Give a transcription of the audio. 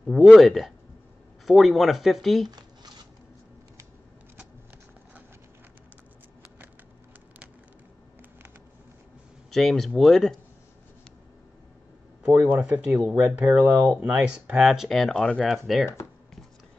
Wood, 41 of 50. James Wood, 41 of 50, little red parallel. Nice patch and autograph there.